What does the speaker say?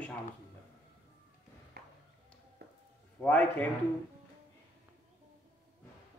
Shyamasundar. Before I came to